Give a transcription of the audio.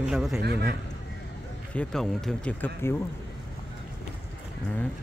Chúng ta có thể nhìn thấy phía cổng thường trực cấp cứu. Đấy.